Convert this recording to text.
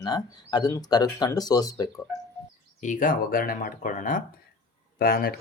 ಅದನ್ನು ಕರಗ್ಕೊಂಡು ಸೋಸಬೇಕು. ಈಗ ಒಗ್ಗರಣೆ ಮಾಡ್ಕೊಳ್ಳೋಣ. ಪ್ಯಾನ್.